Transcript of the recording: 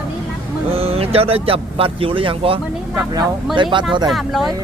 เออเจ้าได้จับบัตรคิวหรือยังพอ จับแล้ว ได้บัตรเท่าไหร่ 300